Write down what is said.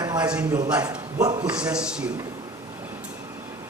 Analyzing your life. What possesses you?